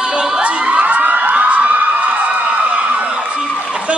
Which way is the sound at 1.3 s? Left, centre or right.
Right.